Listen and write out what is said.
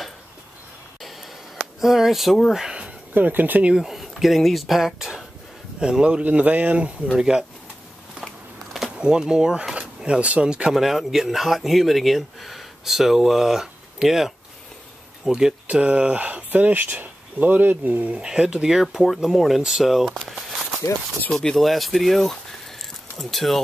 Alright, so we're going to continue getting these packed and loaded in the van. We already got one more. Now the sun's coming out and getting hot and humid again. So, yeah, we'll get finished, loaded, and head to the airport in the morning. So, yep, this will be the last video until